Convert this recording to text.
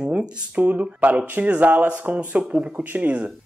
muito estudo para utilizá-las como o seu público utiliza.